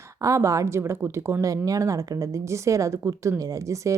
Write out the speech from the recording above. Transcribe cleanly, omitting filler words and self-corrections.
ആ ബാഡ്ജ് ഇവിടെ കുത്തിക്കൊണ്ട് തന്നെയാണ് നടക്കേണ്ടത്. ജിസേൽ അത് കുത്തുന്നില്ല. ജിസേൽ.